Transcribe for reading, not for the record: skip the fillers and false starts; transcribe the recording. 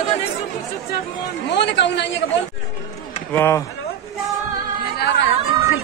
वाह।